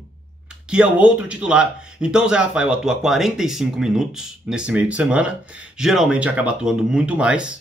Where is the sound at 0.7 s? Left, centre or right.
Centre.